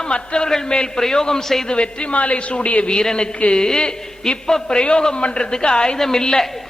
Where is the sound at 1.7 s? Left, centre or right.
Left; by 6.7 s centre.